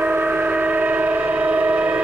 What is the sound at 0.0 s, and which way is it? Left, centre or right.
Train, right.